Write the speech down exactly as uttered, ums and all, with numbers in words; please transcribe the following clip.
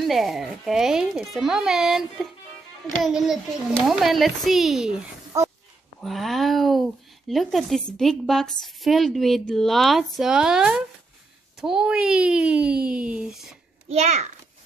There, okay? It's a moment. Okay, I'm gonna take A moment, let's see. Oh. Wow, look at this big box filled with lots of toys. Yeah.